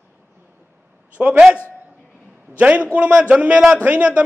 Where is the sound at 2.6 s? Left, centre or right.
Right.